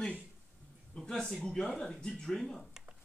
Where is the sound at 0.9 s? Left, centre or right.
Centre.